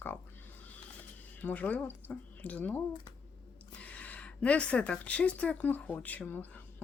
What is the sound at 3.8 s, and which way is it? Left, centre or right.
Speech, left.